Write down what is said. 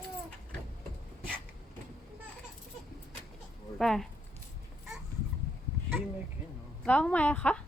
ไป ร้องทำไมอะคะ?